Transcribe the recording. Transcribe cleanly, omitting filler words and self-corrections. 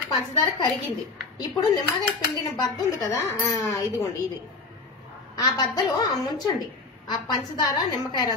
పంచదార కరిగింది. ఇప్పుడు నిమ్మకాయ పిండిన బద్ద ఉంది కదా, ఇదిగోండి ఇది, ఆ బద్దలో ముంచండి ఆ పంచదార నిమ్మకాయ.